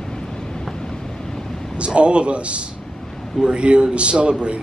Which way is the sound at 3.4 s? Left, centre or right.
Right.